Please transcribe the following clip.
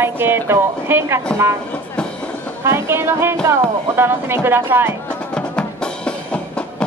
背景へと変化します。背景の変化をお楽しみください。